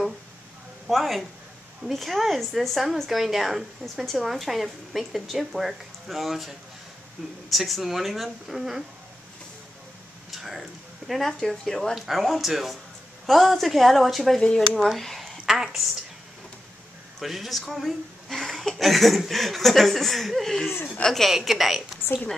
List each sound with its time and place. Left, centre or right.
0.8 s speech: centre
10.3 s speech: centre
11.9 s a woman's voice: centre
17.2 s speech: centre
22.0 s a woman's voice: left